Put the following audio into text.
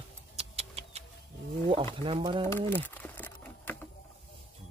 អូអស់ថ្នាំបាត់ហើយនេះ។